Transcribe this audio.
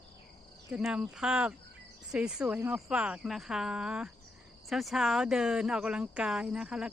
จะนำภาพสวยๆมาฝากนะคะ เช้าๆเดินออกกำลังกายนะคะแล้ว